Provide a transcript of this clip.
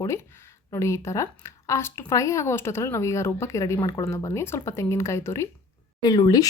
ನೋಡಿ, ಈ ಥರ ಅಷ್ಟು ಫ್ರೈ ಆಗುವಷ್ಟೊತ್ತರಲ್ಲಿ ನಾವೀಗ ರುಬ್ಬಕ್ಕೆ ರೆಡಿ ಮಾಡ್ಕೊಳ್ಳೋಣ ಬನ್ನಿ. ಸ್ವಲ್ಪ ತೆಂಗಿನಕಾಯಿ ತುರಿ, ಬೆಳ್ಳುಳ್ಳಿ.